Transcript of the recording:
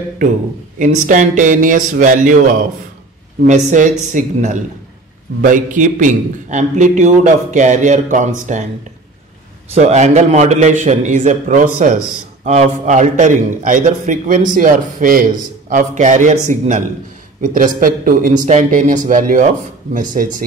To instantaneous value of message signal by keeping amplitude of carrier constant. So angle modulation is a process of altering either frequency or phase of carrier signal with respect to instantaneous value of message signal.